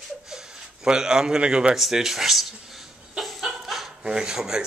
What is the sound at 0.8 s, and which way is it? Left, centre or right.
Speech, centre.